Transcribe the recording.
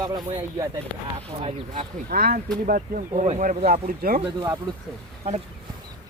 આપણા મોય આવી ગયો અત્યારે આખું આજુ આખું. હા, પેલી બાજુ એમ ઓય. મારે બધું આપણું જ છે. એ બધું આપણું જ છે. અને.